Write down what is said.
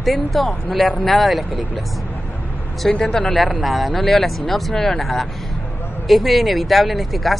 Intento no leer nada de las películas. Yo intento no leer nada, no leo la sinopsis, no leo nada. Es medio inevitable en este caso.